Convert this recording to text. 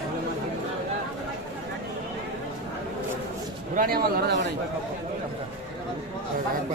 ঘুরানি আমার ধরা যাবে নাই।